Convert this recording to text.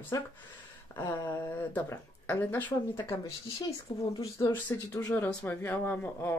Wzrok. Dobra, ale naszła mnie taka myśl. Dzisiaj z Kubą dosyć dużo rozmawiałam o